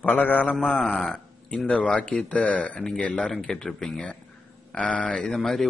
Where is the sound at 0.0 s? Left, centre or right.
Left.